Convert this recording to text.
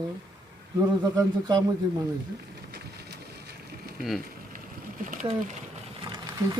विरोधकांचं कामच आहे म्हणायचं. आता काय शेवटी.